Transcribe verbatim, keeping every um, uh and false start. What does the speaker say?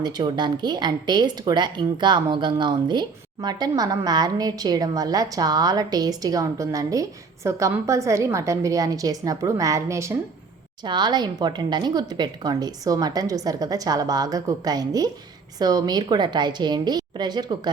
ఉంది చూడడానికి and taste కూడా ఇంకా అమోఘంగా ఉంది. మటన్ మనం మ్యారినేట్ చేయడం వల్ల చాలా టేస్టీగా ఉంటుందండి. So compulsory mutton biryani చేసినప్పుడు మ్యారినేషన్ చాలా ఇంపార్టెంట్ అని గుర్తుపెట్టుకోండి. సో మటన్ చూసారు కదా, చాలా బాగా కుక్ అయింది. సో మీరు కూడా ట్రై చేయండి. Pressure cooker.